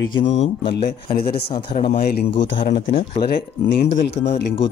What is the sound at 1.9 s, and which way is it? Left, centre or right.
Speech, left.